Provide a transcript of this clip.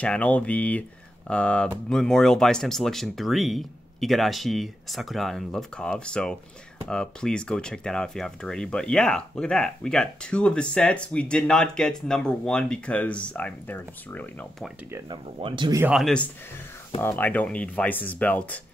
Channel, the Memorial Vice Stamp Selection 3, Igarashi, Sakura, and Lovekov. So please go check that out if you haven't already. But yeah, look at that. We got two of the sets. We did not get number one because there's really no point to get number one, to be honest. I don't need Vice's belt.